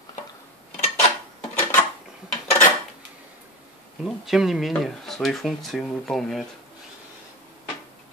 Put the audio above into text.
Но, тем не менее, свои функции он выполняет.